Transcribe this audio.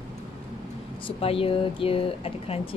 Supaya dia ada crunchy.